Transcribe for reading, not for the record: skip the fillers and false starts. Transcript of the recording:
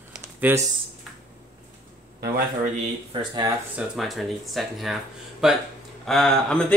This, my wife already ate the first half, so it's my turn to eat the second half. But I'm a big